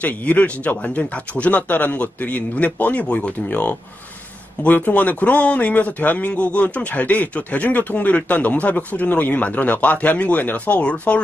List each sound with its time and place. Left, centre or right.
0.0 s a man's voice: left